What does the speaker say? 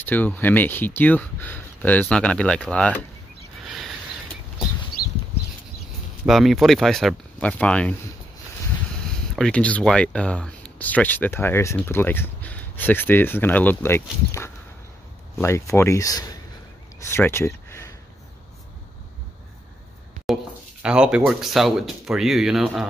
Too, it may hit you, but it's not gonna be like a lot. But I mean, 45s are fine. Or you can just stretch the tires and put like 60. It's gonna look like 40s. Stretch it. I hope it works out for you, you know.